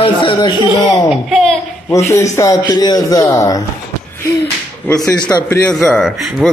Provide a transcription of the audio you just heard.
Sai daqui não. Você está presa. Você está presa.